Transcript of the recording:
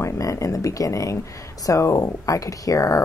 Appointment in the beginning so I could hear.